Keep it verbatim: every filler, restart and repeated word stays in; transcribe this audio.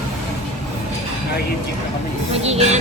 Nagiging na kami. Magiging.